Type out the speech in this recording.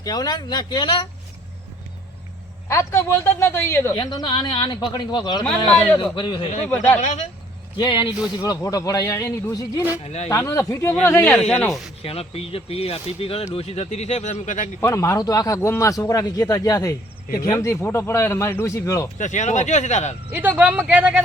કેવું ના ના કે ના. આજ કોઈ બોલતો જ નતો ઈ તો. એમ તો ના આને આને પકડીને કોક હળકડાયો મન માર્યો તો. કર્યું છે. કોઈ બધા. બરાબર. કે એની ડોશી પેલો ફોટો પડાય યાર, એની ડોશી જી ને એટલે તાનો તો ફીટ્યો પડ્યો છે યાર શેનો. શેનો પી પી પી પી કરે, ડોશી જતી રહી છે, તમે કદાચ. પણ મારું તો આખા ગોમમાં છોકરા કે કહેતા જ્યાં થઈ કે કેમથી ફોટો પડાયો તો મારી ડોશી ભેળો. તો શેનો બાજુ છે તારા? ઈ તો ગામમાં કહેતા.